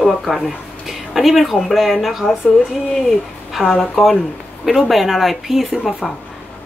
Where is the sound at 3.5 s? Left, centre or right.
Centre.